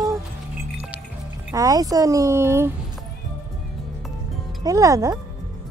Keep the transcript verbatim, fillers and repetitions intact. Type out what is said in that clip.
Hi Sony, ಇಲ್ಲ ಅದು.